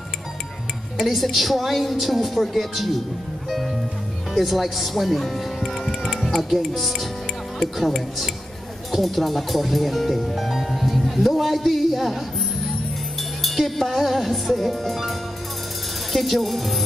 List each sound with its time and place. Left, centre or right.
0.9 s a woman's voice: centre
6.3 s a woman's voice: centre
13.4 s a woman's voice: centre